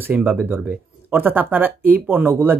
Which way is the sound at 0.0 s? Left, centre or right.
Right.